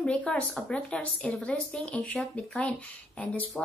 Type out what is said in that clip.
Breakers of breakers interesting in short Bitcoin and this.